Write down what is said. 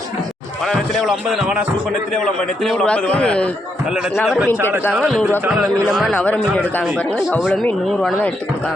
வாணா நெத்திலே எவ்வளோ 50 வாணா சூப்பர் நெத்திலே எவ்வளோ 50, நெத்திலே எவ்வளோ 50 வாங்க. நல்ல நெத்திலே நவர மீன் கேட்டிருக்காங்க. 100 ரூவாக்கு நம்ம மீனமாக நவர மீன் எடுக்காங்க பாருங்கள். இது அவ்வளோமே 100 ரூவான்னு தான் எடுத்து கொடுக்காங்க.